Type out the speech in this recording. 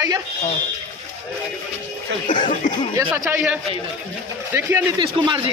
ये सच्चाई है। देखिए नीतीश कुमार जी।